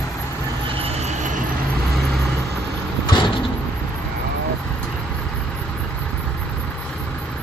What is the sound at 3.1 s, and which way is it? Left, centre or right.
Vehicle, left.